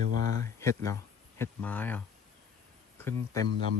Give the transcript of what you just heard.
รียกว่าเห็ดเหรอ เห็ดไม้เหรอ ขึ้นเต็มลำ